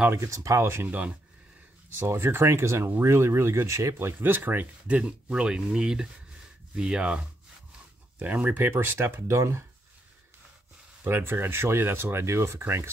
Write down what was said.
How to get some polishing done. So if your crank is in really, really good shape, like this crank didn't really need the emery paper step done, but I'd figure I'd show you that's what I do if a crank is